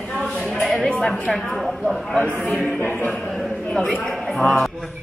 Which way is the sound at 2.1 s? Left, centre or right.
Left.